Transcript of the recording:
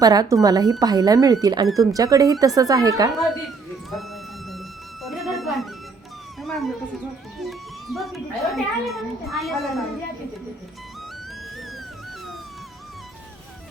तुम्हालाही पाहायला मिळतील आणि तुमच्याकडेही तसंच आहे का?